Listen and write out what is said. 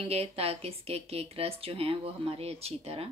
ताकि इसके केक रस जो हैं वो हमारे अच्छी तरह।